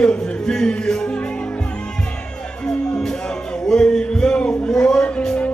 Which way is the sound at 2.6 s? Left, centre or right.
Centre.